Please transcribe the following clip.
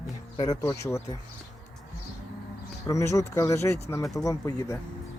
І переточувати. Проміжутка лежить, на металом поїде.